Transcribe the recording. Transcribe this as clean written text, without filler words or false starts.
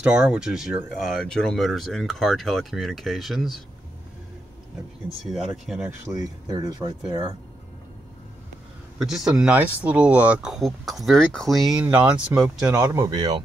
Star, which is your General Motors in-car telecommunications. If you can see that, I can't actually, there it is right there. But just a nice little, cool, very clean, non-smoked in automobile.